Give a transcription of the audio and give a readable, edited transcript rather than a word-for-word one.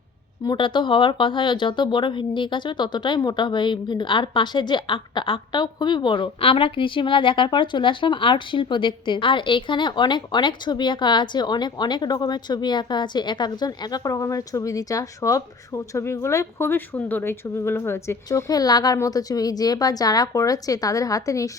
মোটা তো হওয়ার কথাই, যত বড় ভেন্ডি গাছ হবে ততটাই মোটা হবে এই ভেন্ডি। আর পাশে যে আখটাও খুবই বড়। আমরা কৃষি মেলা দেখার পর চলে আসলাম আর্ট শিল্প দেখতে। আর এখানে অনেক অনেক ছবি আঁকা আছে, অনেক অনেক রকমের ছবি আঁকা আছে। এক একজন এক এক রকমের ছবি দিচ্ছে, আর সব ছবিগুলোই খুবই সুন্দর। এই ছবিগুলো হয়েছে চোখে লাগার মতো ছবি। যে বা যারা করেছে তাদের হাতে নিশ্চয়ই।